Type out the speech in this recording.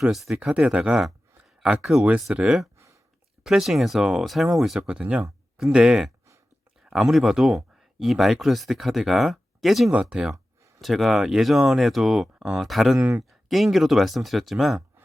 SD 카드에다가 ArkOS를 flashing해서 사용하고 있었거든요. 근데 아무리 봐도 이 micro SD 카드가 깨진 것 같아요. 제가 예전에도 다른 게임기로도 말씀드렸지만